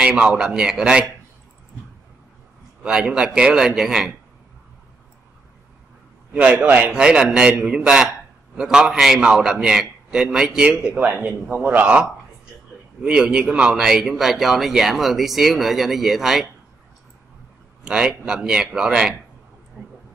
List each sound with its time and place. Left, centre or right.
0.0 s a man's voice: centre
2.8 s a man's voice: centre
6.3 s a man's voice: centre
17.8 s a man's voice: centre